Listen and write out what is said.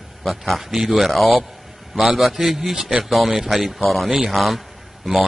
و تهدید و ارعاب و البته هیچ اقدام فریبکارانه‌ای هم.